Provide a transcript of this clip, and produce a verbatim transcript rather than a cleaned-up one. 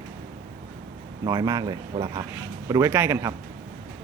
น้อยมากเลยเวลาพับ มาดูใกล้ๆกันครับ